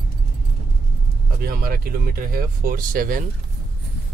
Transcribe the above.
अभी हमारा किलोमीटर है 47।